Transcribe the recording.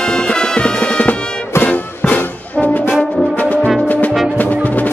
(no speech)